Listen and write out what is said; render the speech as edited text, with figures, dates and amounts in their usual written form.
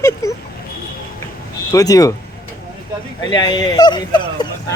શું થયું?